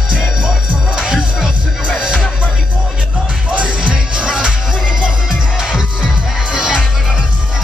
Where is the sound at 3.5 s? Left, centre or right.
Right; by 6.8 s centre.